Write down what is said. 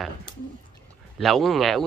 Là uống ngày uống.